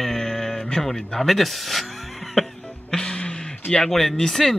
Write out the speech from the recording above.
メモリダメです。いや、これ。